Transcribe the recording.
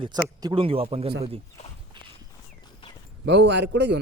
चल, तिकडून घेऊ आपण गणपती. भाऊ, अरे कुठे घेऊन?